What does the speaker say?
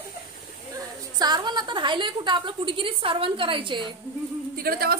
सारवण आता राहिलंय कुठं आपलं? कुडगिरीत सारवण करायचे तिकडे तेव्हा.